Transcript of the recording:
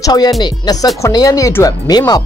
6ရက်နေ့27ရက်နေ့အတွက်မင်းမှာ